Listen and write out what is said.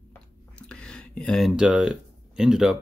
And ended up